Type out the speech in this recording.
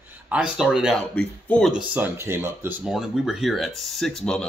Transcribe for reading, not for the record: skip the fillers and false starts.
I started out before the sun came up this morning. We were here at 6, well, no,